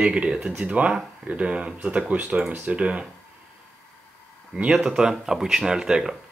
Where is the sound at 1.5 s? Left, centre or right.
Right.